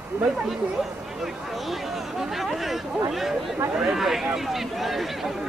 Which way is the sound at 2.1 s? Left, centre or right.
Centre.